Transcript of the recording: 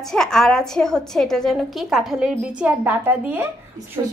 আর আছে হচ্ছে এটা যেন কি কাঁঠালের বিচি আর ডাটা দিয়ে।